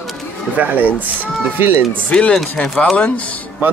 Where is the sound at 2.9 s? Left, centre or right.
Left.